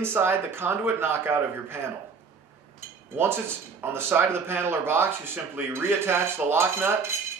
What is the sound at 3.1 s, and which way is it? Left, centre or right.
Speech, right.